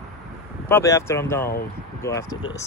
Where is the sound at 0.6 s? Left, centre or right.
Centre.